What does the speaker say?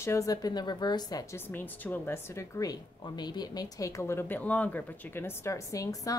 Shows up in the reverse, that just means to a lesser degree, or maybe it may take a little bit longer, but you're going to start seeing